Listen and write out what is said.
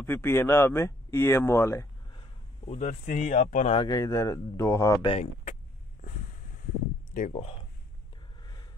PP है ना हमें EM वाले, उधर से ही अपन आ गए इधर दोहा बैंक। देखो।